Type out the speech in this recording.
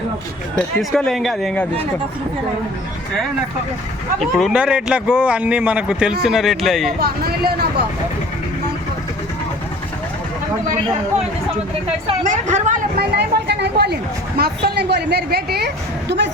తీసుకోలే, ఏం కాదు, ఏం కాదు, తీసుకో. ఇప్పుడు ఉన్న రేట్లకు అన్నీ మనకు తెలిసిన రేట్లే అయ్యి. मेरे घर वाले, मैं नहीं बोल के नहीं बोली, मैं अक्सर नहीं बोली। मेरी बेटी तुम्हें।